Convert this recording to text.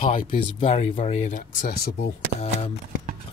Pipe is very, very inaccessible. I